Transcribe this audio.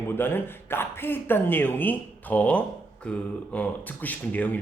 보다는 카페에 있다는 내용이 더 듣고 싶은 내용일.